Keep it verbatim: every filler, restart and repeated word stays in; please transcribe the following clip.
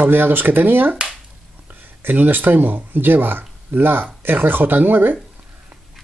Cableados que tenía. En un extremo lleva la R J nueve.